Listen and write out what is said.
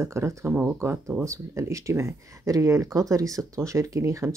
ذكرتها مواقع التواصل الاجتماعي. ريال قطري 16 جنيه.